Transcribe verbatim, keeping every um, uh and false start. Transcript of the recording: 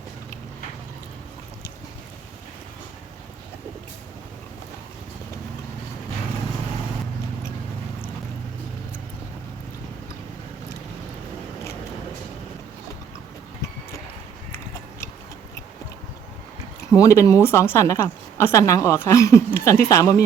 หมูนี่เป็นหมูสองชั้นนะคะ เอาสันหนังออกค่ะ สันที่สามบ่มี